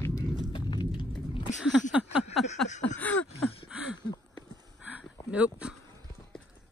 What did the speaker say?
Nope.